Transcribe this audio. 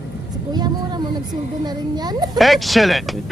Si Kuya Mura mo, nagsuldo na rin yan. Excellent!